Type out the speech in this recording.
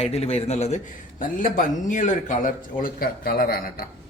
സൈഡിൽ വരുന്നുള്ളത്. നല്ല ഭംഗിയുള്ള ഒരു കളറാണ് കേട്ടോ.